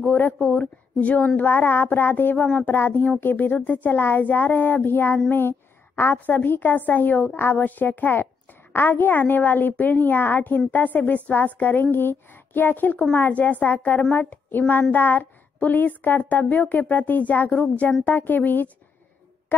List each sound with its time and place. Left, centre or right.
0.4 s a woman's voice: left
2.3 s a woman's voice: centre
2.7 s a woman's voice: left
5.3 s a sound: left
6.1 s a woman's voice: left